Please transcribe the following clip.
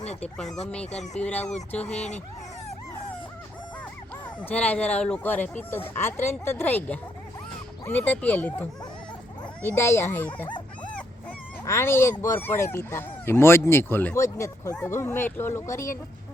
નથી પણ ગમે એ કરીને પીવરાવવું જ જોઈએ એને. જરા જરા ઓલું કરે પીતો. આ ત્રણ તો ધરાઈ ગયા, એને તો પીએ લીધું. એ ડાયા હે ઈ તો. આણી એક બોર પડે પીતા. એ મોજ નહીં ખોલે. મોજ નથી ખોલતો, ગમે એટલું ઓલું કરીએ ને.